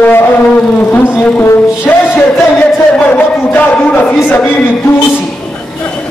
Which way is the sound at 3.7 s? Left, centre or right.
Left.